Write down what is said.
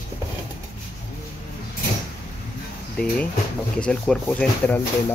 De lo que es el cuerpo central de la